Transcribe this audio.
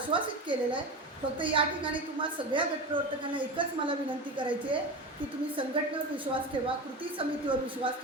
आश्वासित केलेलं आहे. फक्त या ठिकाणी तुम्हा सगळ्या गटप्रवर्तकांना एकच मला विनंती करायची आहे की तुम्ही संघटनेवर विश्वास ठेवा, कृती समितीवर विश्वास.